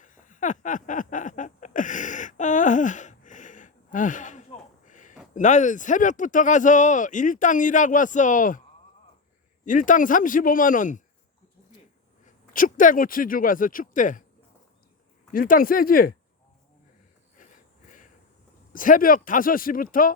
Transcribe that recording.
나 새벽부터 가서 일당 일하고 왔어. 일당 35만 원. 축대 고치주고 와서 축대. 일당 세지? 새벽 5시부터.